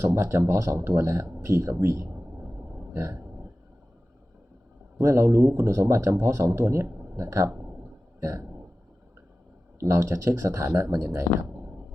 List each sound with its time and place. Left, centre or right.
0.0 s speech: right
2.9 s a sound: right
4.9 s a man's voice: right
5.2 s speech: right
7.2 s speech: right
9.8 s speech: right
11.3 s speech: left